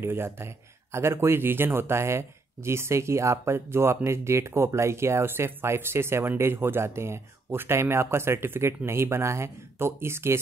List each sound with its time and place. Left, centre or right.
0.0 s speech: right